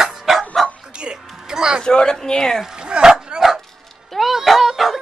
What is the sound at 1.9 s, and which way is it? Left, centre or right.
Speech, centre.